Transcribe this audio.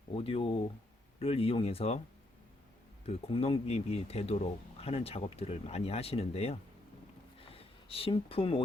오디오를 이용해서 그 곡 넘김이 되도록 하는 작업들을 많이 하시는데요. 신품.